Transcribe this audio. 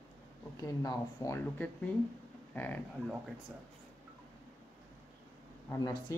Okay, now phone look at me and unlock itself. I'm not seeing.